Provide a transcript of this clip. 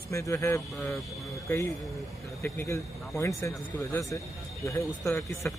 इसमें जो है कई टेक्निकल पॉइंट्स हैं जिसकी वजह से जो है उस तरह की सख्ती।